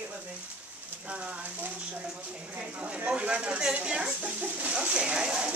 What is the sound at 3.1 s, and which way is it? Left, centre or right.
Speech, right.